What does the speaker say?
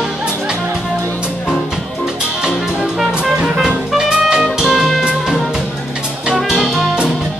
(no speech)